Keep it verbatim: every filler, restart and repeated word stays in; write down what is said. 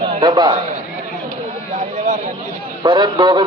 डबा परत दोघ.